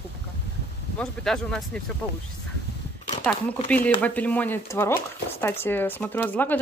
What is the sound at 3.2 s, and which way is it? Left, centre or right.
Speech, centre.